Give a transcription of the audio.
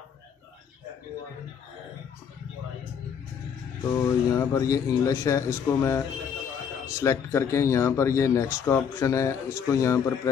तो यहाँ पर ये इंग्लिश है, इसको मैं सेलेक्ट करके यहाँ पर ये नेक्स्ट का ऑप्शन है, इसको यहाँ पर।